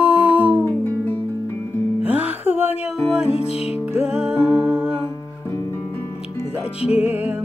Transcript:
Ах, Ваня, Ванечка, зачем?